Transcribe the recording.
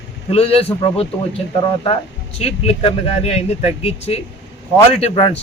తెలుగుదేశం ప్రభుత్వం వచ్చిన తర్వాత చీప్ లిక్కర్ని కానీ అవన్నీ తగ్గించి క్వాలిటీ బ్రాండ్స్.